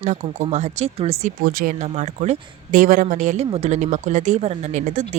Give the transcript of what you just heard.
ಕುಂಕುಮ ಹಚ್ಚಿ ತುಳಸಿ ಪೂಜೆಯನ್ನು ಮಾಡ್ಕೊಳ್ಳಿ. ದೇವರ ಮನೆಯಲ್ಲಿ ಮೊದಲು ನಿಮ್ಮ ಕುಲದೇವರನ್ನು ನೆನೆದು.